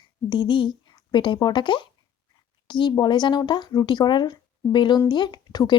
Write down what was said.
দিদি পেটাই পরোটাকে কী বলে যেন ওটা, রুটি করার বেলুন দিয়ে ঠুকে।